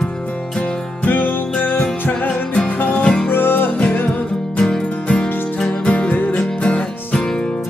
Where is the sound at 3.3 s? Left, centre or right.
Left.